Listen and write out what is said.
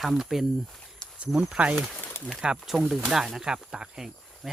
ทำเป็น สมุนไพรนะครับชงดื่มได้นะครับ ตากแห้งไว้